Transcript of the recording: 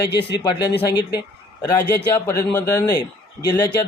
श्री पाटील यांनी सांगितले. राज्याच्या पर्यटन मंत्र्याने जिल्ह्याच्या.